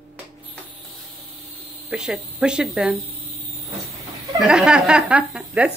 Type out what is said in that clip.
Push it, push it, Ben. That's